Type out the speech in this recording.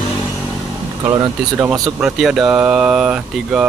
Kalau nanti sudah masuk berarti ada 3